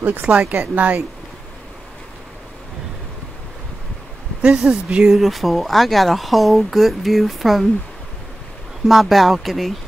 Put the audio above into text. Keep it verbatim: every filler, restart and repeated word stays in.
Looks like at night. This is beautiful. I got a whole good view from my balcony.